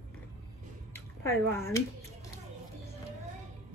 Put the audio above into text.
ไผ่หวาน